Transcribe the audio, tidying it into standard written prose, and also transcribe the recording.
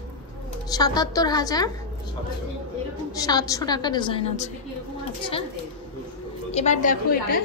77,700 টাকা ডিজাইন আছে। আচ্ছা, এবার দেখো এটা।